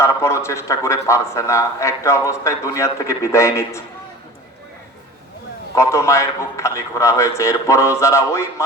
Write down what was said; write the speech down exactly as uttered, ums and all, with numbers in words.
তারপরও চেষ্টা করে পারছে না, একটা অবস্থায় দুনিয়া থেকে বিদায় নিচ্ছে। কত মায়ের বুক খালি করা হয়েছে, এরপরও যারা ওই।